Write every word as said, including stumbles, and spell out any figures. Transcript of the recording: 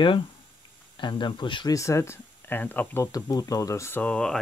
Here, and then push reset and upload the bootloader. So I